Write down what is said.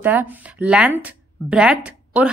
है length, breath और।